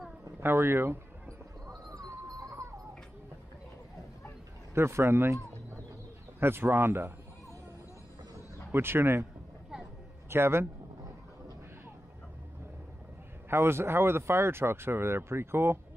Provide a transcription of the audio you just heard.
How are you? They're friendly. That's Rhonda. What's your name? Kevin. Kevin? How are the fire trucks over there? Pretty cool.